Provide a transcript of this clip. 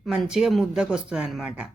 మంచిగా ముద్దకు వస్తుంది అనమాట.